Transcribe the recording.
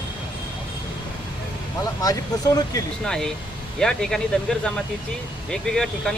मला माझी फसवणूक केली. प्रश्न आहे. या ठिकाणी धनगर जमातीची वेगवेगळ्या ठिकाणी.